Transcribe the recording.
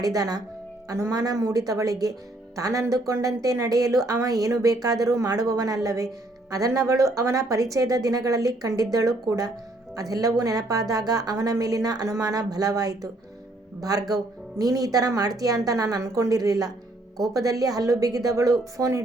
ಮಾಡಿದನಾ? ಅನುಮಾನ ಮೂಡಿತವಳಿಗೆ. ತಾನಂದುಕೊಂಡಂತೆ ನಡೆಯಲು ಅವ ಏನು ಬೇಕಾದರೂ ಮಾಡುವವನಲ್ಲವೆ? ಅದನ್ನವಳು ಅವನ ಪರಿಚಯದ ದಿನಗಳಲ್ಲಿ ಕಂಡಿದ್ದಳು ಕೂಡ. ಅದೆಲ್ಲವೂ ನೆನಪಾದಾಗ ಅವನ ಮೇಲಿನ ಅನುಮಾನ ಬಲವಾಯಿತು. ಭಾರ್ಗವ್, ನೀನು ಈ ಥರ ಮಾಡ್ತೀಯ ಅಂತ ನಾನು ಅಂದ್ಕೊಂಡಿರಲಿಲ್ಲ. ಕೋಪದಲ್ಲಿ ಹಲ್ಲು ಬಿಗಿದವಳು ಫೋನ್.